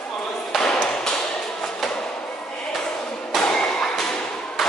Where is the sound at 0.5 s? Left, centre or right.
Centre.